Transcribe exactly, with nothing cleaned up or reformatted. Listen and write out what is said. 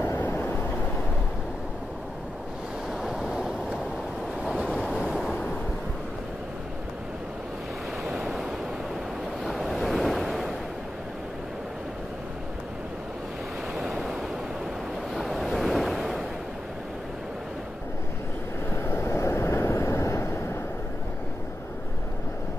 (no speech)